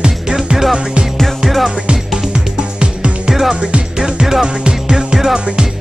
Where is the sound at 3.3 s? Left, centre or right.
Centre.